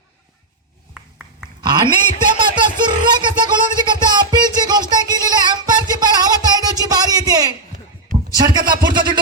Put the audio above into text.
आणि इथे मात्र सुरेख असा गोलंदाजी करते. अपीलची घोषणा केलेली आहे. अंपायरची पण हवा तायडोची बारी येते. षटकाचा पुढचा चेंडू.